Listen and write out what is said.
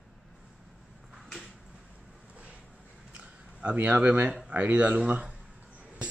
अब यहाँ पे मैं आईडी डालूँगा।